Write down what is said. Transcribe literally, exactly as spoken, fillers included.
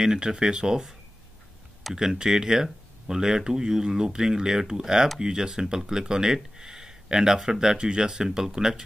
Main interface of, you can trade here. Layer two, use Loopring layer two app. You just simple click on it, and after that you just simple connect.